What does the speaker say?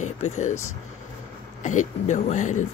because I didn't know I had